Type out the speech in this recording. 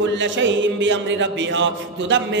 کل شیء بامر ربها تدمر۔